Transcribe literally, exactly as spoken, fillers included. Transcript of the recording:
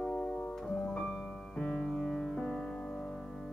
(no speech)